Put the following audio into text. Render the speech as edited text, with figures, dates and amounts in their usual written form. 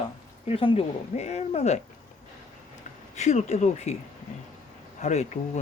일상적으로 매일마다 쉬도 때도 없이 하루에 두 번.